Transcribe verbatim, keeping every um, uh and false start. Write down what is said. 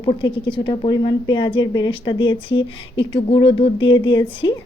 উপর থেকে কিছুটা পরিমাণ পেঁয়াজের বেরেস্তা দিয়েছি, একটু গুঁড়ো দুধ দিয়ে দিয়েছি।